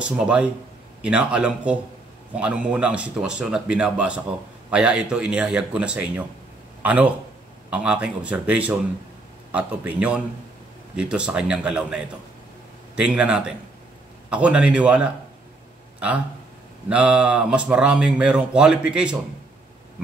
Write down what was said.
Sumabay, inaalam ko kung ano muna ang sitwasyon at binabasa ko. Kaya ito inihayag ko na sa inyo. Ano ang aking observation at opinion dito sa kanyang galaw na ito. Tingnan natin. Ako naniniwala na mas maraming merong qualification.